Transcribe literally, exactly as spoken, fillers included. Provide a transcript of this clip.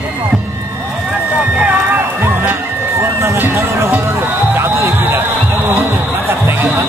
でもな、こんなな、殴るほどでも、後で聞いたら、殴るほどでもなかったんやけど。